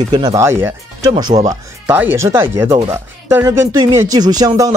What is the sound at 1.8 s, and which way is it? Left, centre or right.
Speech, centre.